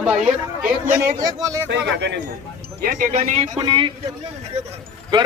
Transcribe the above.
एक मिनिट, सही घ्या गणेश भाऊ. या ठिकाणी कुणी.